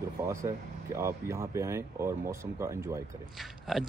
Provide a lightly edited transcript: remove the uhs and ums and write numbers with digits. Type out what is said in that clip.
दरख्वास्त है कि आप यहाँ पे आएँ और मौसम का एंजॉय करें।